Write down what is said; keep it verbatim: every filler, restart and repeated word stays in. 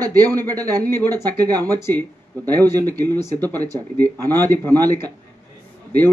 దేవుని బిడ్డలు అన్ని కూడా చక్కగా అమర్చి దైవజనులకు ఇల్లును సిద్ధపరిచాడు. ఇది అనాది ప్రణాళిక. దేవుడు.